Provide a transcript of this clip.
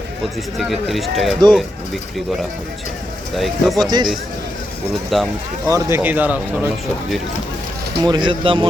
25 থেকে 30 টাকা করে বিক্রি করা হচ্ছে। তাই কাঁচামরিচগুলোর দাম আর দেখি দাঁড়াও, অন্যান্য সবজির মরিচের দাম।